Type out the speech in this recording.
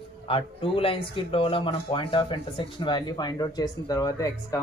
ఆ టూ లైన్స్కి లో మనం point of intersection value find out చేసిన తర్వాత ఎక్స్.